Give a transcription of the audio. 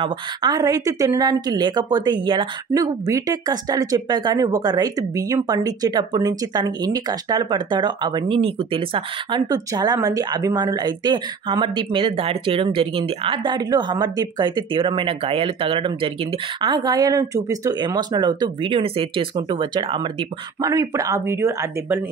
ఆ రైతు తినడానికి లేకపోతే ఎలా? నువ్వు బీటెక్ కష్టాలు చెప్పా కానీ ఒక రైతు బియ్యం పండించేటప్పటి నుంచి తనకి ఎన్ని కష్టాలు పడతాడో అవన్నీ నీకు తెలుసా అంటూ చాలామంది అభిమానులు అయితే అమర్దీప్ మీద దాడి చేయడం జరిగింది. ఆ దాడిలో అమర్దీప్కి అయితే తీవ్రమైన గాయాలు తగలడం జరిగింది. ఆ గాయాలను చూపిస్తూ ఎమోషనల్ అవుతూ వీడియోని షేర్ చేసుకుంటూ వచ్చాడు అమర్దీప్. మనం ఇప్పుడు ఆ వీడియో ఆ దెబ్బలను.